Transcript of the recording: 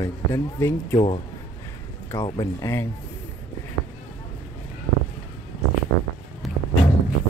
Đến viếng chùa cầu bình an.